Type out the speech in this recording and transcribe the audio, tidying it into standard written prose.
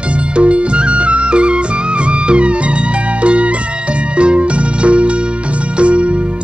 (no speech)